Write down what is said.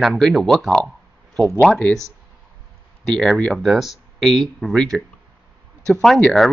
I'm going to work out for what is the area of this A region. To find the area